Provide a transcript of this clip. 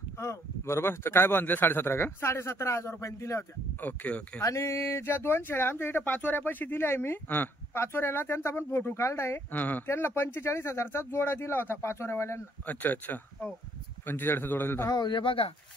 हो. बरोबर. तर काय भाव दिले? 17.5 का? 17,500 रुपयांनी दिल्या होत्या. Okay okay. आणि ज्या दोन शेळ्या आमच्या इथं पाचोऱ्यापाशी दिल्या आहे मी, पाचोऱ्याला त्यांचा पण फोटो काढला आहे. हा हा त्यांना 45,000चा जोडा दिला होता पाचोऱ्यावाल्यांना. अच्छा अच्छा. हो. 45 जोडा दिला. हो, हे बघा.